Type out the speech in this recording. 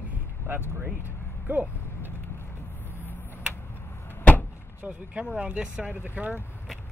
That's great. Cool. So as we come around this side of the car,